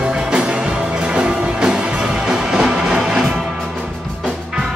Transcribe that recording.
(no speech)